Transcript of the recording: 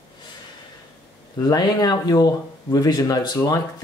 Laying out your revision notes like